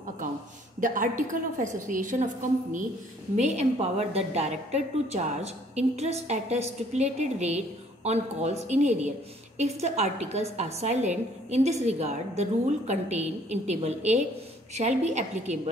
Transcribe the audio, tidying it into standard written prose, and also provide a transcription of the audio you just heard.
Account. The article of association of company may empower the director to charge interest at a stipulated rate on calls in arrear. If the articles are silent in this regard, the rule contained in table A shall be applicable.